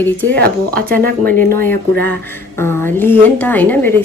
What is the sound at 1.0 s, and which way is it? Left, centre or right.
Speech, right.